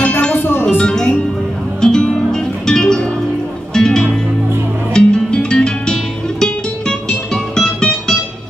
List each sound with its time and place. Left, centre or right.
0.0 s music: left
0.5 s music: left
0.7 s music: centre
7.5 s music: centre